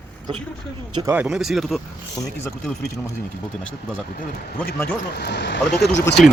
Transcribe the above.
Чекай, бо ми весілля тут, вони якісь закрутили в строїтельному магазині, якісь болти знайшли, туди закрутили. Вроді б надіжно, але болти дуже пластилінові.